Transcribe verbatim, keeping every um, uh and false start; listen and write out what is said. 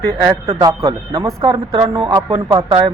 Act दाखल. नमस्कार मित्रांनो, आपण पाहताय.